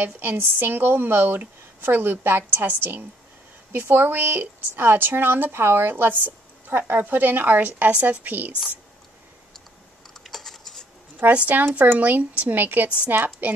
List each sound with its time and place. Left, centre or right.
0.0 s a woman's voice: right
10.2 s a sound: centre
11.3 s speech: right